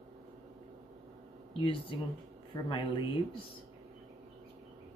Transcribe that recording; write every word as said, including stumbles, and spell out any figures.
Using for my leaves.